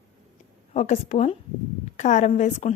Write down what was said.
ఒక స్పూన్ కారం వేసుకుంటున్నాను.